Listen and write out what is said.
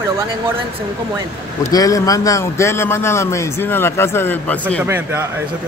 Pero van en orden según cómo entran. Ustedes le mandan la medicina a la casa del paciente. Exactamente,